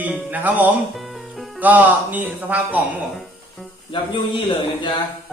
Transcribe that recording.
นะครับผม ก็นี่สภาพกล่องครับผม ยับยุยี่เลยนะจ๊ะ